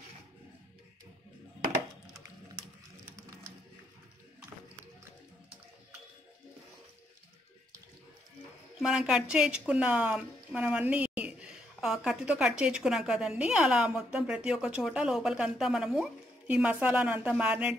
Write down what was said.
మనం కట్ చేయించుకున్న, మనం అన్నీ కత్తితో కట్ చేయించుకున్నాం కదండి, అలా మొత్తం ప్రతి ఒక్క చోట లోపలికంతా మనము ఈ మసాలాను అంతా మ్యారినేట్.